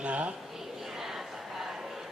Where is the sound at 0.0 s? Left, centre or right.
Right.